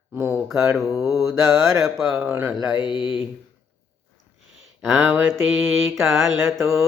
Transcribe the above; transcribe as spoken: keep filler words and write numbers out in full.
મુખડું દર્પણ લઈ. આવતી કાલ તો.